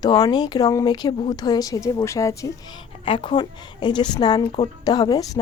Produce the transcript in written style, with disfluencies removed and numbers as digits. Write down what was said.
তো অনেক রং মেখে ভূত হয়ে সেজে বসে আছি। এখন এই যে স্নান করতে হবে।